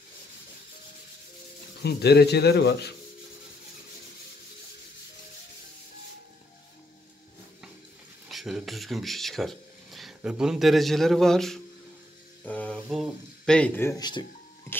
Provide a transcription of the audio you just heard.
Bunun dereceleri var. Şöyle düzgün bir şey çıkar. Bunun dereceleri var. Bu B'ydi. İşte.